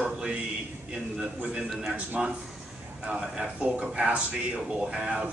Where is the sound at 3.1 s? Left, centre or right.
Centre.